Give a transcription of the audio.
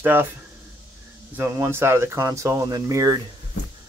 Stuff is on one side of the console and then mirrored.